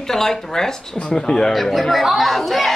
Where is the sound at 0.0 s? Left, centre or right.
Centre.